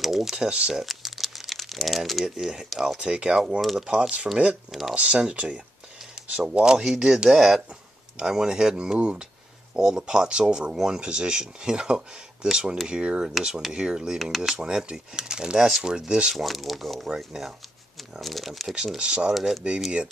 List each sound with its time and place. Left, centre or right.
0.0 s speech: centre
0.8 s crumpling: centre
2.3 s speech: centre
2.7 s speech: centre
3.0 s speech: centre
14.1 s speech: centre
14.5 s speech: centre
16.3 s speech: centre
18.2 s speech: centre
18.8 s speech: centre
19.3 s speech: centre